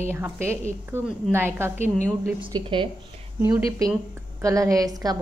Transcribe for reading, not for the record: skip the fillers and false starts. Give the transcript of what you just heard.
यहाँ पे एक नायका की न्यूड लिपस्टिक है, न्यूडी पिंक कलर है इसका।